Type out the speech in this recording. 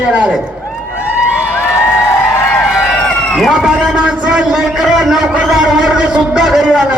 येणार आहेत. म्हातारे माणसं, लेकरं, नोकरदार वर्ग सुद्धा घरी राहणार.